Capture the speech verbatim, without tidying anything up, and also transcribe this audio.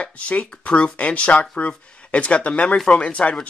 Shake proof and shock proof. It's got the memory foam inside, which